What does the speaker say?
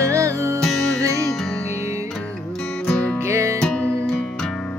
Loving you again.